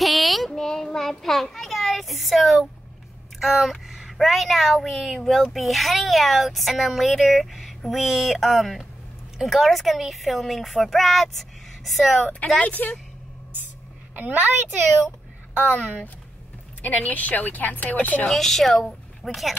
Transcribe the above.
Pink. My pink. Hi guys. So, right now we will be heading out, and then later we, Gauda's gonna be filming for Bratz. So and me too. And Mommy too. In a new show, we can't say what show. It's a new show. We can't.